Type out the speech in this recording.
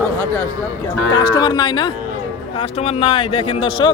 হাটে আসলাম। কাস্টমার নাই না? কাস্টমার নাই। দেখেন দর্শক।